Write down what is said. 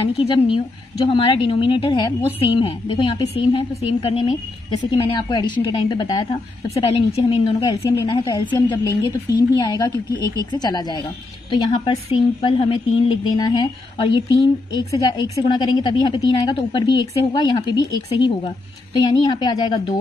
यानी कि जब न्यू जो हमारा डिनोमिनेटर है वो सेम है, देखो यहाँ पे सेम है तो सेम करने में जैसे कि मैंने आपको एडिशन के टाइम पे बताया था, सबसे पहले नीचे हमें इन दोनों का एलसीएम लेना है, तो एलसीएम जब लेंगे तो 3 ही आएगा क्योंकि एक एक से चला जाएगा। तो यहाँ पर सिंपल हमें 3 लिख देना है और ये 3 एक से गुणा करेंगे तभी यहाँ पे 3 आएगा, तो ऊपर भी 1 से होगा, यहाँ पे भी 1 से ही होगा, तो यानी यहाँ पे आ जाएगा 2।